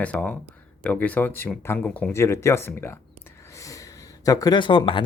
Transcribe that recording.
여기서 지금 방금 공지를 띄웠습니다. 자, 그래서 많은